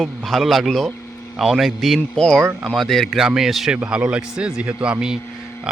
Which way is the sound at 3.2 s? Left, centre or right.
Centre.